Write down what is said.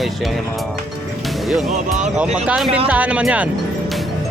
Guys, yung mga ayun. Oh, magkano bintahan naman yan?